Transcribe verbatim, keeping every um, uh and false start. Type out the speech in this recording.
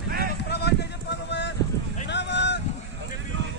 Zprava, jde, pánové! Zprava!